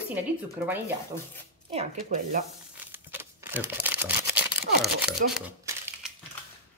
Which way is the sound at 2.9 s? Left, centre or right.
Centre.